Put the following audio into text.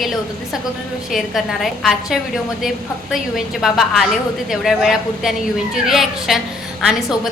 केलं होतं ते सगळं तुमच्यासोबत शेअर करणार आहे. आजच्या व्हिडिओमध्ये फक्त युवेनचे बाबा आले होते तेवढ्या वेळापुरते आणि युवेनची रिॲक्शन आणि सोबत.